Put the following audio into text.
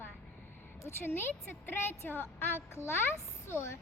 Учениця 3 А класу.